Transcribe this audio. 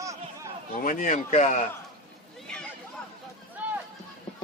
Гуманенко.